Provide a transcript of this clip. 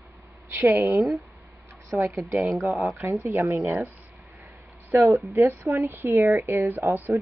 Chain, so I could dangle all kinds of yumminess. So this one here is also